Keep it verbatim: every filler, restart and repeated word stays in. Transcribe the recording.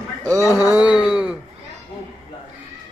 ओहो।